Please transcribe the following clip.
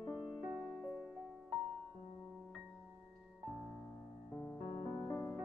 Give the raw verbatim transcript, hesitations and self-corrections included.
(no speech)